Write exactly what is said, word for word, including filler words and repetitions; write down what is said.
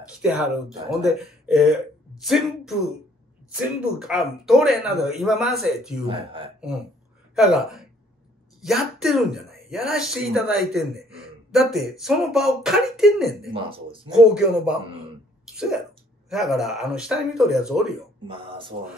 来てはるって。ほんで、えー、全部、全部、あ、どれなど今回せっていう。はいはい。うん。だから、やってるんじゃない。やらしていただいてんねん。うん、だって、その場を借りてんねんで。まあそうですね。公共の場。うん。そうやろ。だから、あの、下に見とるやつおるよ。まあそうだ。